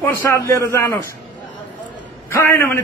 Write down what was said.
प्रसाद लिएर जानुहोस्, खाएन भने।